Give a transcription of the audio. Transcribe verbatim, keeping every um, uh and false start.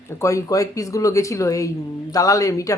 কয়েক কয়েক পিসগুলো গেছিলো এই দালালের মিটা।